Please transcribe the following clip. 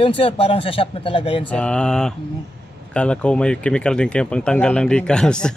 Yun sir, parang sa shop na talaga yun sir. Ah, kala ko may chemical din kayo pangtanggal ng decals.